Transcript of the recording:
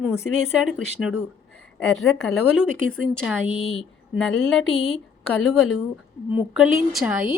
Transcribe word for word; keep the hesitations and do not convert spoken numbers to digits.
మూసివేశాడు కృష్ణుడు. ఎర్ర కలువలు వికసించాయి. నల్లటి కలువలు ముకుళించాయి.